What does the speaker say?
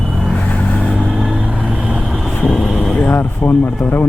So ಯಾರು phone ಮಾಡ್ತವ್ರೆ? ಒಂದು.